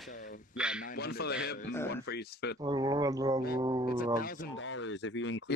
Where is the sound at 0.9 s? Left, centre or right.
Left.